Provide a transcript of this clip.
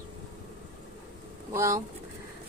Well,